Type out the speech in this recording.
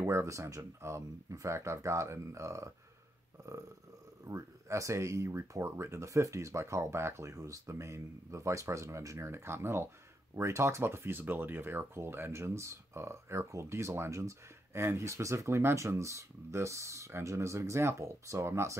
Aware of this engine. In fact, I've got an SAE report written in the 50s by Carl Backley, who's the vice president of engineering at Continental, where he talks about the feasibility of air-cooled engines, air-cooled diesel engines, and he specifically mentions this engine as an example. So I'm not saying